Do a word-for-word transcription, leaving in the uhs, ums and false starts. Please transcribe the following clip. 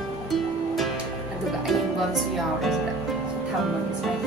ꯑꯗꯨꯒ ꯑꯌꯤꯡꯕ ꯑꯃꯁꯨ ꯌꯥꯎꯔꯦ ꯁꯤꯗ ꯁꯤ ꯊꯝꯃꯒꯦ ꯁ꯭ꯋꯥꯏꯗ।